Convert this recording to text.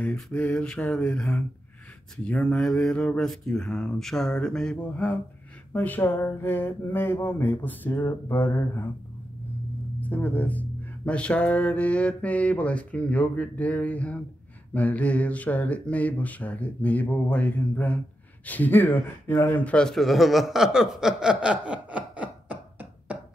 Little Charlotte Hound. So you're my little rescue hound, Charlotte Mabel Hound, my Charlotte Mabel, maple syrup butter hound. Sing with this. My Charlotte Mabel, ice cream yogurt dairy hound. My little Charlotte Mabel, white and brown. You're not impressed with the love.